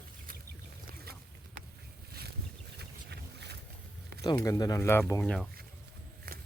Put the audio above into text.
Ito, ang ganda ng labong niya, oh.